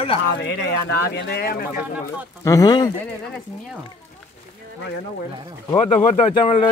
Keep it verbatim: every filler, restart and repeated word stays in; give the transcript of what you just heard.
A ver, ella andaba viendo ella me Uh-huh. Dele, dele sin miedo. No, ya no huele. Foto, foto, echámosle.